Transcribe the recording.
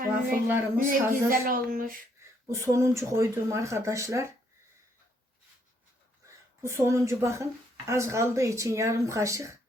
Waffle'larımız hazır. Ne güzel olmuş. Bu sonuncu koyduğum arkadaşlar. Bu sonuncu bakın az kaldığı için yarım kaşık.